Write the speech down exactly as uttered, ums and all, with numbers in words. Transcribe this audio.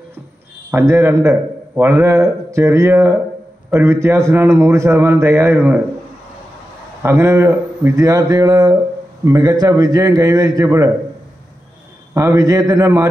അഞ്ച് രണ്ട് വളരെ ചെറിയ ഒരു വ്യത്യാസത്തിനാണ് നൂറ് ശതമാനം തികയാതിരുന്നത്. അങ്ങനെ വിദ്യാർത്ഥികൾ മികച്ച വിജയം കൈവരിച്ചപ്പോൾ ആ വിജയത്തിന്റെ.